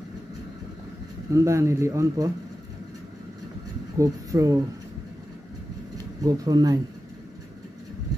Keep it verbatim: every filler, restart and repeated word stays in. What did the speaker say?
Nanda nili on po GoPro GoPro nine.